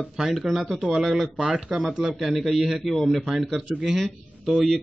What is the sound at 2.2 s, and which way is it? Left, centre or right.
A man's voice, centre.